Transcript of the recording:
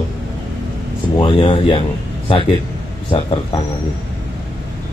Semuanya yang sakit bisa tertangani.